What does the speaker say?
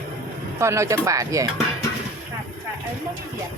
ทอนเราจักบาทเอี่ย ค่ะ ค่ะ ไอ้ไม่มีเหรียญ